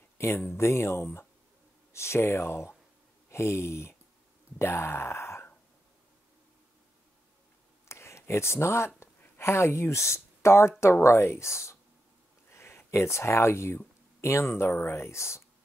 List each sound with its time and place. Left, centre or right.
0.5 s speech: left
4.6 s a sound: left
7.9 s a sound: left
9.4 s speech: left
14.7 s speech: left
15.0 s speech: left